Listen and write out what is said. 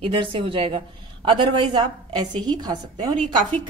इधर से हो जाएगा। अदरवाइज आप ऐसे ही खा सकते हैं और ये काफी।